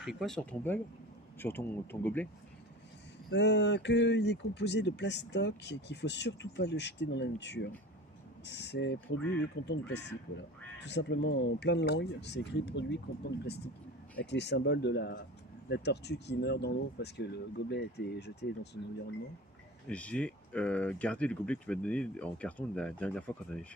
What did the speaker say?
Écrit quoi sur ton bol? Sur ton gobelet? Qu'il est composé de plastoc et qu'il faut surtout pas le jeter dans la nature. C'est produit, oui, contenant du plastique, voilà. Tout simplement en plein de langues, c'est écrit produit contenant du plastique. Avec les symboles de la tortue qui meurt dans l'eau parce que le gobelet a été jeté dans son environnement. J'ai gardé le gobelet que tu m'as donné en carton la dernière fois quand on avait fait.